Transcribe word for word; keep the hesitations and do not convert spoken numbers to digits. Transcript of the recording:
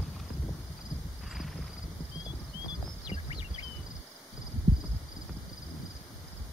(no speech)